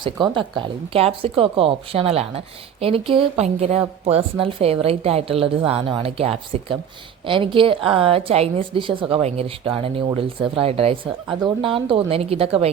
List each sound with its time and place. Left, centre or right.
0.0 s a woman's voice: right